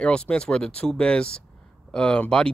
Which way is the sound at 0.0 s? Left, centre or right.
Centre.